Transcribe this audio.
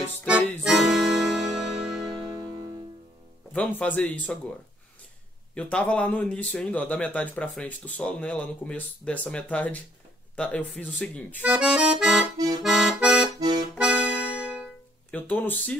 3, 1. Vamos fazer isso agora. Eu tava lá no início ainda, ó, da metade pra frente do solo, né? Lá no começo dessa metade, tá, eu fiz o seguinte. Eu tô no Si.